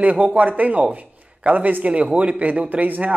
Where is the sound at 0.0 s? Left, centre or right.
Right.